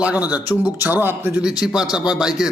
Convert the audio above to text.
লাগানো যায়। চুম্বক ছাড়াও আপনি যদি চিপা চাপা বাইকের।